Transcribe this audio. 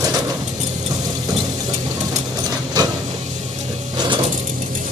(no speech)